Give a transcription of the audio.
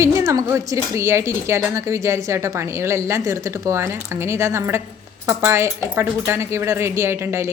പിന്നെ നമുക്ക് ഇച്ചിരി ഫ്രീ ആയിട്ട് ഇരിക്കാമല്ലോ എന്നൊക്കെ വിചാരിച്ചാട്ടോ പണികളെല്ലാം തീർത്തിട്ട് പോകാൻ. അങ്ങനെ ഇതാ നമ്മുടെ പപ്പായ പടുകൂട്ടാനൊക്കെ ഇവിടെ റെഡി ആയിട്ടുണ്ട്. അതിലേക്ക്.